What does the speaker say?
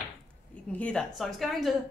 You can hear that. So I was going to